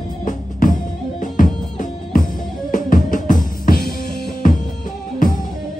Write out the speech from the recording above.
(no speech)